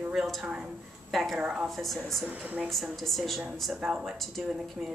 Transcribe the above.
In real time back at our offices so we could make some decisions about what to do in the community.